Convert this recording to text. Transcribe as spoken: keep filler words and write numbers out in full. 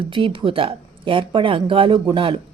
ఉద్వీభూత ఏర్పడే అంగాలు, గుణాలు.